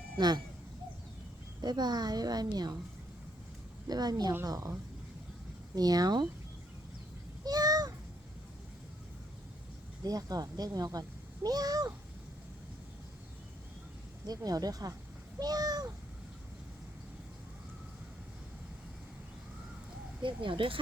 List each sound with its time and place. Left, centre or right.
0.2 s a woman's voice: right
1.6 s a woman's voice: right
3.8 s a woman's voice: right
5.7 s a woman's voice: right
7.4 s a sound: right
10.0 s speech: right
14.3 s speech: right
20.2 s speech: right